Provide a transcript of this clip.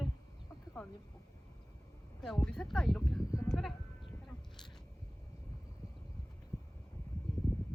하트가 안 예뻐. 그냥 우리 셋 다 이렇게 할까? 그래.